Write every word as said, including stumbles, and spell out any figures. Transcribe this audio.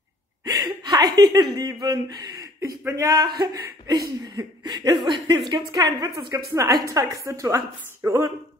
Hi, ihr Lieben. Ich bin ja, ich, jetzt, jetzt gibt's keinen Witz, es gibt eine Alltagssituation.